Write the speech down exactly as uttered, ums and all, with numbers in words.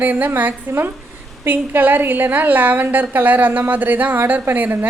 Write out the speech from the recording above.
Maximum pink colour இல்லைனா lavender colour அந்த மாதிரி தான் ஆர்டர் பண்ணியிருந்தேன்.